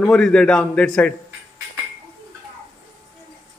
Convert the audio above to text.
More is there down that side.